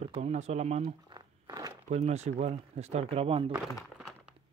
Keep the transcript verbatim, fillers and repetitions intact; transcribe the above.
Con una sola mano, pues no es igual estar grabando que